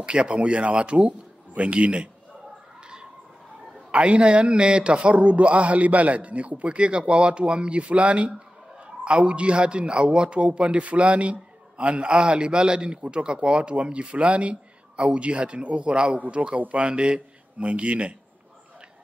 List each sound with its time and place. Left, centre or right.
0.0 s a man's voice: right
3.9 s a man's voice: right
8.8 s a sound: right
9.2 s a man's voice: right
16.5 s a man's voice: right